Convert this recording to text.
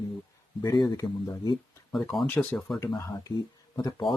ನೀವು ಬೆರೆಯೋದಕ್ಕೆ ಮುಂದಾಗಿ, ಮತ್ತು ಕಾನ್ಷಿಯಸ್ ಎಫರ್ಟನ್ನು ಹಾಕಿ, ಮತ್ತು.